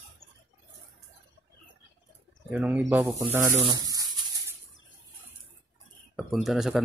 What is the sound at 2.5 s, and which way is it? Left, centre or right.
Speech, centre.